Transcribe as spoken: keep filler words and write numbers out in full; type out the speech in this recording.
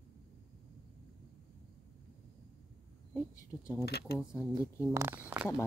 はい、シロちゃんお利口さんできました。